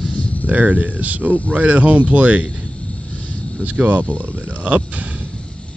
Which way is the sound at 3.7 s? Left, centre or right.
Right.